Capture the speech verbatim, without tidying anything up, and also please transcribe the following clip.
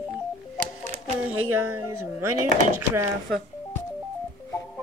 Uh, hey guys, my name is NinjaCraft.